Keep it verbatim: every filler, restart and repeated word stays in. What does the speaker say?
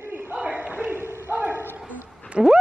Over, over. Woo!